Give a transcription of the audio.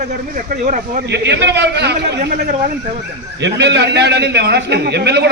గారి మీద ఎక్కడ ఎవరు అపవాదం ఎమ్మెల్యే గారు వాదన తేవద్దండి. ఎమ్మెల్యే అన్నాడని మేము అనట్లేదు. ఎమ్మెల్యే కూడా.